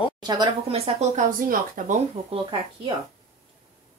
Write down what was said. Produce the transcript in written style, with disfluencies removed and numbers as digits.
Agora eu vou começar a colocar os nhoques, tá bom? Vou colocar aqui, ó.